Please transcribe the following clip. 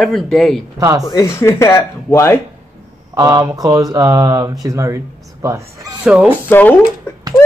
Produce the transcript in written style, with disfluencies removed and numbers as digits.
Every day. Pass. Why? Cause she's married. So pass. So? So?